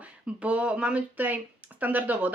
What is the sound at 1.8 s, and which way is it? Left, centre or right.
Speech, right.